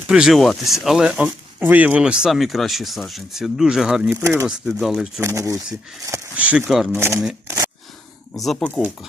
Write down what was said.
Приживатись, але виявилось самі кращі саджанці. Дуже гарні прирости дали в цьому році. Шикарно вони. Запаковка.